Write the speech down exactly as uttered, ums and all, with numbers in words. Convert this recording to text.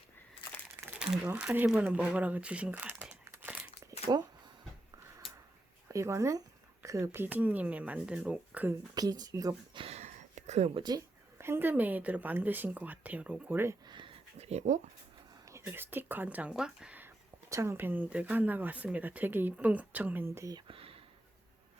이거 하리보는 먹으라고 주신 것 같아요. 그리고 이거는 그 비지님의 만든 로, 그 비, 이거 그 뭐지? 핸드메이드로 만드신 것 같아요, 로고를. 그리고 이렇게 스티커 한 장과 곱창 밴드가 하나가 왔습니다. 되게 이쁜 곱창 밴드예요.